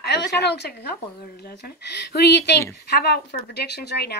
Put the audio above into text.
It kind of looks like a cup holder, doesn't it? Who do you think? Yeah. How about for predictions right now?